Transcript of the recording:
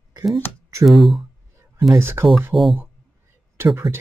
Okay, drew a nice colorful interpretation.